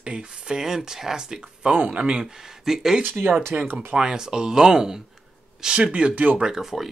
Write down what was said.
A fantastic phone. I mean, the HDR10 compliance alone should be a deal breaker for you.